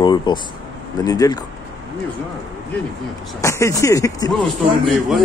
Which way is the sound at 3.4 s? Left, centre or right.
Centre.